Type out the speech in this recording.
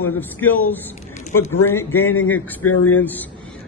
Skills, but gaining experience.